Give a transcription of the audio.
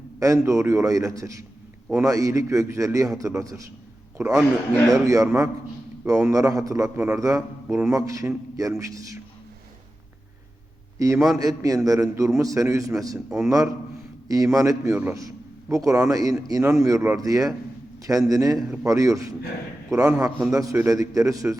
en doğru yola iletir. Ona iyilik ve güzelliği hatırlatır. Kur'an müminleri uyarmak ve onlara hatırlatmalarda bulunmak için gelmiştir. İman etmeyenlerin durumu seni üzmesin. Onlar iman etmiyorlar. Bu Kur'an'a inanmıyorlar diye kendini hırpalıyorsun. Kur'an hakkında söyledikleri söz.